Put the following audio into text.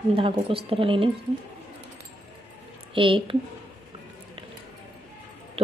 धागों को इस तरह ले लें इसमें 1।